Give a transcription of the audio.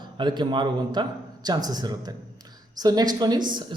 ಅದಕ್ಕೆ ಮಾರುವಂಥ ಚಾನ್ಸಸ್ ಇರುತ್ತೆ. So next one is.